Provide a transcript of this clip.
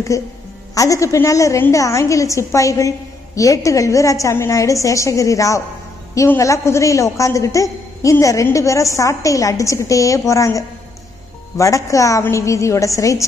இருக்கு. அதுக்கு பின்னால 2 ஆங்கில சிப்பாய்கள், ஏட்டுகள் வீராசாமி நாயுடு, சேஷகிரி ராவ், இவங்கெல்லாம் குதிரையில உட்காந்துக்கிட்டு இந்த 2 பேரை சாட்டையில அடிச்சுக்கிட்டே போறாங்க. வடக்கு ஆவணி வீதியோட சிறை.